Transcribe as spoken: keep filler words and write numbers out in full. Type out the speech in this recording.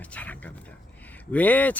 잘 안 갑니다. 왜?